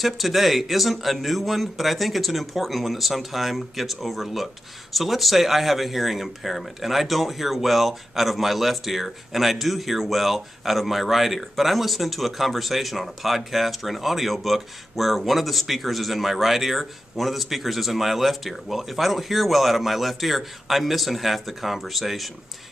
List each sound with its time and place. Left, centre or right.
0.0 s speech: centre